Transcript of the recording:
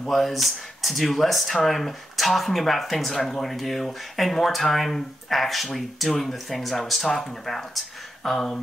Was to do less time talking about things that I'm going to do and more time actually doing the things I was talking about.